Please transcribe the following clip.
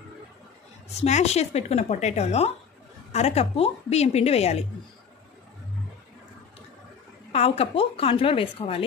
Smash చేసి పెట్టుకున్న పొటాటోలో అరకప్పు బియ్యం పిండి వేయాలి. పావు కప్పు కార్న్ఫ్లోర్ వేసుకోవాలి.